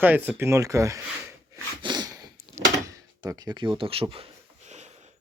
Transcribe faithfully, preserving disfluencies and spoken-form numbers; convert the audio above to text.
Кається пінолька. Так, як його так, щоб.